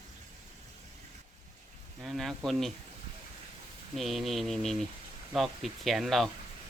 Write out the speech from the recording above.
นะคนนี่ นี่นี่นี่นี่นี่ลอกติดแขนเรา